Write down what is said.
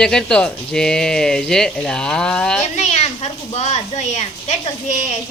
કરતો જે જે એટલે હા. એમ નહીં, આમ હરખું બધો એમ કે તો જે.